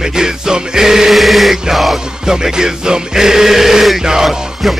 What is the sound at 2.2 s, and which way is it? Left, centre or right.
Music, centre.